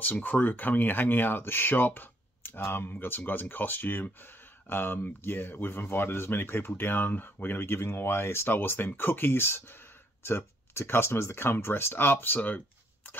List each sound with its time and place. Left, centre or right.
0.0 s speech: left